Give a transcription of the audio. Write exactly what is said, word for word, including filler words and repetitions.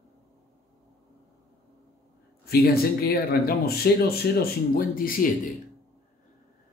Fíjense que arrancamos cero cero cincuenta y siete.